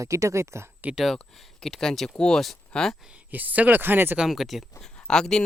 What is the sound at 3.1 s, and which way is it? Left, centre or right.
Speech, right.